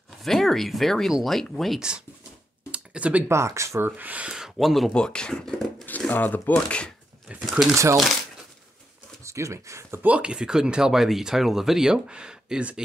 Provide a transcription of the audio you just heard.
Very, very lightweight. It's a big box for one little book. The book, if you couldn't tell, excuse me, the book, if you couldn't tell by the title of the video, is